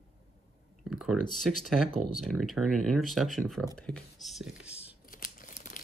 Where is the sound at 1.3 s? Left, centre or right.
Centre.